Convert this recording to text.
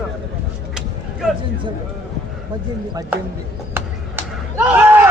18.